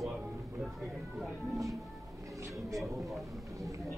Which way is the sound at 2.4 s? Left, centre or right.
Right.